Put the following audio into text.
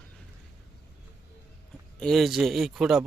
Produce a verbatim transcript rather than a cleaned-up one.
এই যে এই খোঁড়া।